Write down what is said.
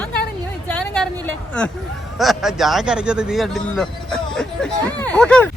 കരഞ്ഞു, ഇച്ചാനും കരഞ്ഞില്ലേ? ഞാൻ കരഞ്ഞത് നീ കണ്ടില്ലല്ലോ.